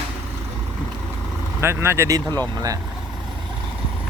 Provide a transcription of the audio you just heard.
น่าจะดินถล่มมาแหละ